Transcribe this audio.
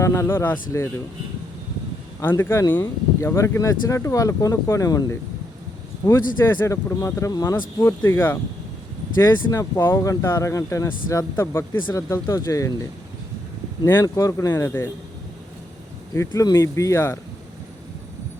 పురాణాల్లో రాసి లేదు. అందుకని ఎవరికి నచ్చినట్టు వాళ్ళు కొనుక్కోనివ్వండి. పూజ చేసేటప్పుడు మాత్రం మనస్ఫూర్తిగా చేసిన పావుగంట అరగంట శ్రద్ధ, భక్తి శ్రద్ధలతో చేయండి. నేను కోరుకునేది అదే. ఇట్లు మీ బిఆర్.